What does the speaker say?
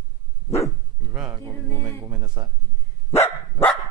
うわ、ごめん、ごめんなさい。